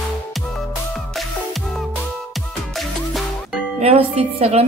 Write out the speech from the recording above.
व्यवस्थित सगळं.